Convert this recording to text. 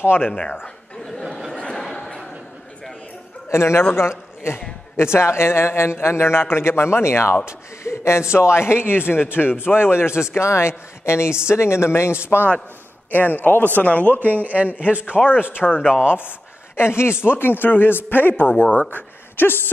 Caught in there. And they're never going to, it's out, and they're not going to get my money out. And so I hate using the tubes. Well, anyway, there's this guy, and he's sitting in the main spot, and all of a sudden I'm looking, and his car is turned off, and he's looking through his paperwork, just